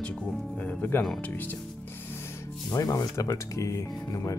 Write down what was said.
Wygraną oczywiście. No i mamy zdrapeczki numer